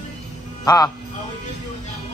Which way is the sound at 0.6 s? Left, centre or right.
Centre.